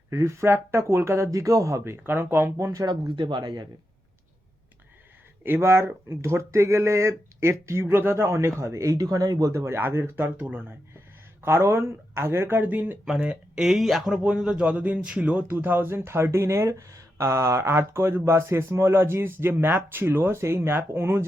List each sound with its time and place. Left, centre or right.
0.1 s speech: right
1.8 s speech: right
3.4 s speech: right
5.4 s speech: right
9.5 s speech: right
9.7 s speech: right
10.2 s speech: right
11.4 s speech: right
12.6 s speech: right
13.6 s a man's voice: centre; by 21.2 s right